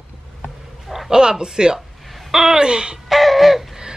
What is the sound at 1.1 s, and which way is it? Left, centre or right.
Speech, centre.